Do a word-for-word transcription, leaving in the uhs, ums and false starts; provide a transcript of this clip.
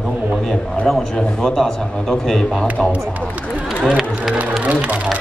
多磨练嘛，让我觉得很多大场合都可以把它搞砸，所以我觉得没有什么好。